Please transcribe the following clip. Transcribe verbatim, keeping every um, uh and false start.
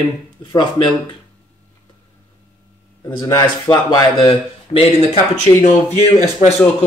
The froth milk. And there's a nice flat white there, made in the Cappuccino View Espresso.